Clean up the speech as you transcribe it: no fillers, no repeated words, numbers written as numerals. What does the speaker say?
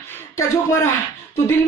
क्या जोक मारा, तू दिल।